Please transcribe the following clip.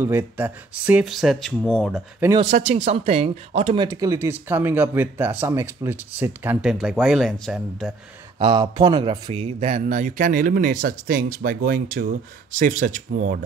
With SafeSearch mode. When you're searching something, automatically it is coming up with some explicit content like violence and pornography. Then you can eliminate such things by going to SafeSearch mode.